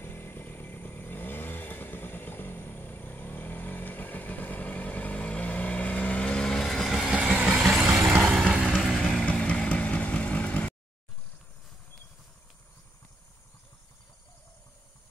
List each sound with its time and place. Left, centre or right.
0.0 s vehicle: left; by 7.1 s centre
7.1 s vehicle: centre
7.5 s vehicle: centre
8.3 s music: centre
8.7 s vehicle: centre